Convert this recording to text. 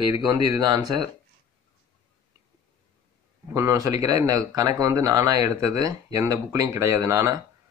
இதுக்கு வந்து இதுதான் ஆன்சர். ஒன்று சொல்லிக்கிறேன், இந்த கணக்கு வந்து நானாக எடுத்தது, எந்த புக்லேயும் கிடையாது. நானாக.